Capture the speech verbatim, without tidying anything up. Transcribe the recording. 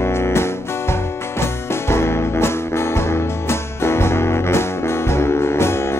(no speech)